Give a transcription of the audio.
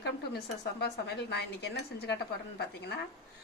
Welcome to Mrs Samba சமையல். நான் இன்றைக்கி என்ன செஞ்சு காட்ட போகிறேன்னு பார்த்தீங்கன்னா,